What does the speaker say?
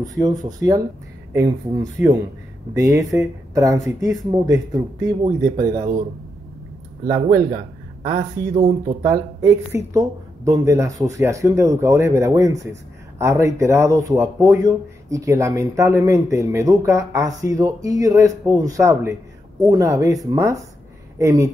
Social en función de ese transitismo destructivo y depredador. La huelga ha sido un total éxito donde la Asociación de Educadores Veragüenses ha reiterado su apoyo y que lamentablemente el Meduca ha sido irresponsable una vez más.